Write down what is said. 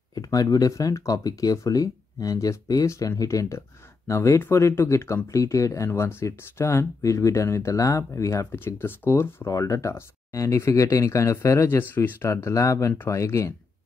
It might be different. Copy carefully and just paste and hit enter. Now wait for it to get completed, and once it's done, we'll be done with the lab. We have to check the score for all the tasks. And if you get any kind of error, just restart the lab and try again.